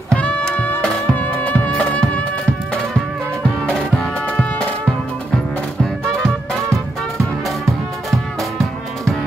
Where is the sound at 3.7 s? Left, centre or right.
Centre.